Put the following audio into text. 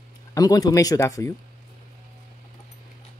I'm going to measure that for you.